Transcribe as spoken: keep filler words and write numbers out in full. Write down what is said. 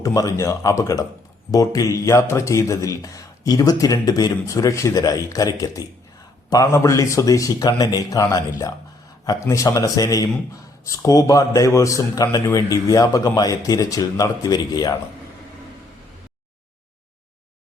മറിഞ്ഞ് അപകടം. ബോട്ടിൽ യാത്ര ചെയ്തതിൽ ഇരുപത്തിരണ്ട് പേരും സുരക്ഷിതരായി കരയ്ക്കെത്തി. പാണവള്ളി സ്വദേശി കണ്ണനെ കാണാനില്ല. അഗ്നിശമന സേനയും സ്കൂബ ഡൈവേഴ്സും കണ്ണനുവേണ്ടി വ്യാപകമായ തിരച്ചിൽ നടത്തിവരികയാണ്.